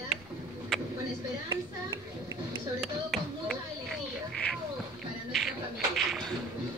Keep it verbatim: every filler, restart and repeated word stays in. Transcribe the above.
Con esperanza y sobre todo con mucha alegría para nuestra familia.